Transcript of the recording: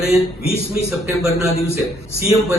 20મી સપ્ટેમ્બરના દિવસે સીએમ.